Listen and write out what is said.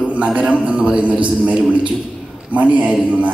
നഗരം എന്ന് പറയുന്നൊരു സിനിമയിൽ വിളിച്ചു. മണിയായിരുന്നു.